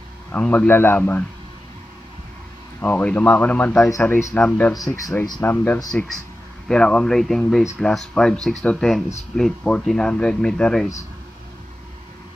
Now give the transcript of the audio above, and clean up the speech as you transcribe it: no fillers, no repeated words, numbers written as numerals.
Ang maglalaban. Okay, dumako naman tayo sa race number 6. Race number 6, Philracom rating base, class 5, 6 to 10, split, 1400 meter race.